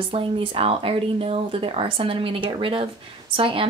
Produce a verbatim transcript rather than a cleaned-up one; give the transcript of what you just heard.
Just laying these out, I already know that there are some that I'm gonna get rid of, so I am